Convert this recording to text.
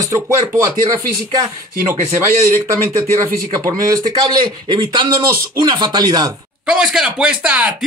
Nuestro cuerpo a tierra física, sino que se vaya directamente a tierra física por medio de este cable, evitándonos una fatalidad. ¿Cómo es que la puesta a